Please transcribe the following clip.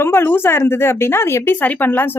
ரொம்ப லூஸா இருந்தது அப்படின்னா அது எப்படி சரி பண்ணலாம்னு.